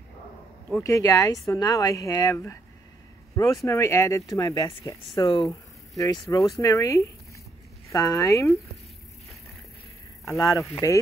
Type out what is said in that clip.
Okay guys, so now I have rosemary added to my basket. So there is rosemary, thyme, a lot of